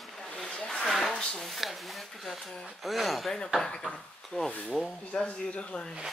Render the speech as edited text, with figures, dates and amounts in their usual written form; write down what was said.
Ja, dit is echt een rolstoel. Kijk, hier heb je dat Oh ja. waar je benen op leggen kan. Klopt, wow. Dus dat is die rugleuning.